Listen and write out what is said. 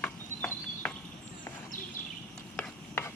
(no speech)